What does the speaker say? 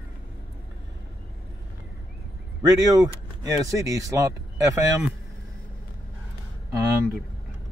Radio, yeah, CD slot, FM, and